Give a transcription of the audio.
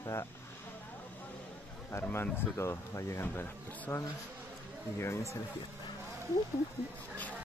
Está armándose todo, va llegando las personas y que comienza la fiesta.